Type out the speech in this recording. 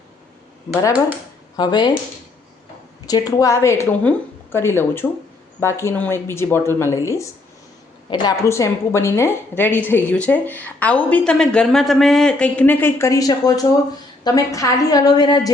બરાબર? હવે જેટલું આવે એટલું હું કરી લઉં છું, બાકીનું હું એક બીજી બોટલમાં લઈ લઈશ. એટલે આપણું શેમ્પૂ બનીને રેડી થઈ ગયું છે. આવું બી તમે ઘરમાં તમે કંઈક ને કંઈક કરી શકો છો. તમે ખાલી એલોવેરા.